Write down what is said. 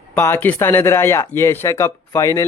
പാകിസ്ഥാനെതിരായ Asia cup final.